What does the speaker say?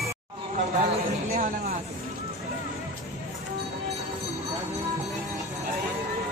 10 बजे निकले हैं वहाँ से।